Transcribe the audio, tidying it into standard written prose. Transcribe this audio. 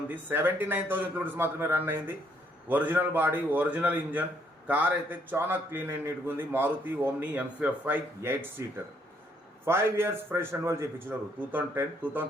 ఉంది. 79,000 kilometers మాత్రమే run అయింది. Original body, original engine. Car అయితే చాలా క్లీన్ అండ్ నీట్గా ఉంది. Maruti Omni MPFI 8 seater, 5 years fresh renewal చేయించినారు. 2010, 2000.